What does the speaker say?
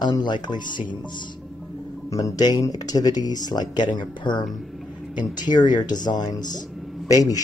Unlikely scenes. Mundane activities like getting a perm, interior designs, baby.